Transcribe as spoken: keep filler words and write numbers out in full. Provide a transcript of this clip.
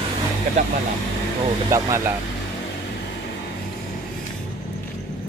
Kedap malam. Oh, kedap malam.